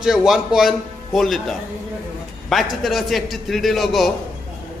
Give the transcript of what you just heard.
1.4 litre. বাইকটিতে রয়েছে একটি 3D logo.